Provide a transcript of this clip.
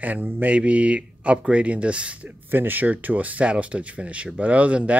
And maybe upgrading this finisher to a saddle stitch finisher. But other than that,